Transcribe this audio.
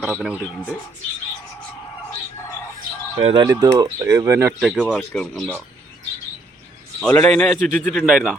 രണ്ടെണ്ണത്തിനെ വിട്ടിട്ടുണ്ട്. ഏതായാലും ഇത് ഇവനെ ഒറ്റയ്ക്ക് പറക്കാണ്. കണ്ടോ, ഓൾറെഡി അതിനെ ചുറ്റിച്ചിട്ടുണ്ടായിരുന്നോ?